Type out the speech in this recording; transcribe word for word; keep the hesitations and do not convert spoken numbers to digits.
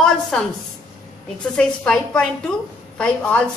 All sums. Exercise five point two, five all.